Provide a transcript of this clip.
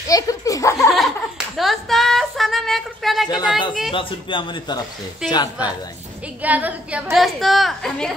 1 रुपया। दोस्तों, सनम 1 रुपया लेके जाएंगे। 10 रुपया हमारी तरफ से चाट खाए जाएंगे। 11 रुपया। दोस्तों, हमें।